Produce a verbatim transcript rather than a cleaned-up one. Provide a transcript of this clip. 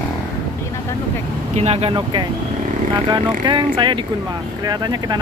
Di Nagano Keng. Di Nagano Keng. Nagano Keng, saya di Gunma. Kelihatannya kita